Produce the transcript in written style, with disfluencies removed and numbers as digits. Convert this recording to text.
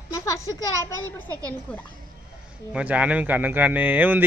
నా ఫస్ట్ కూర అయిపోయింది, ఇప్పుడు సెకండ్ కూర. మా జానవి ఇంకా అన్నం కానే ఉంది.